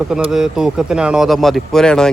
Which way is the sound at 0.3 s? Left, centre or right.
Centre.